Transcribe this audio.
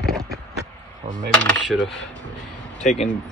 Or maybe you should have taken